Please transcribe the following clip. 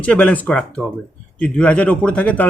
নিচে ব্যালেন্স করে রাখতে হবে। যদি 2000 উপরে থাকে তাহলে।